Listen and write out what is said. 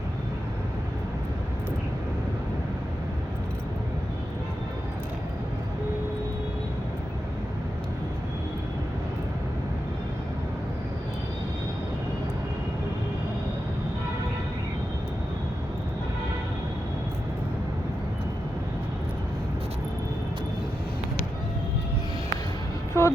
তো।